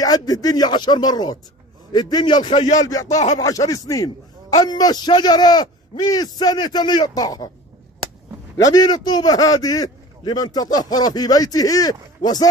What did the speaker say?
قد الدنيا 10 مرات. الدنيا الخيال بيقطعها ب10 سنين، أما الشجرة 100 سنة يقطعها. لمين الطوبة هذه؟ لمن تطهر في بيته.